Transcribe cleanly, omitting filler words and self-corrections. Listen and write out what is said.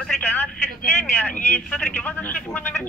Смотрите, она в системе, и смотрите, у вас же есть мой номер.